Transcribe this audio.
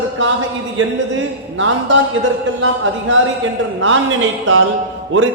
இது என்னது, நான் தான் இதற்கெல்லாம் அதிகாரி என்று நான் நினைத்தால் ஒரு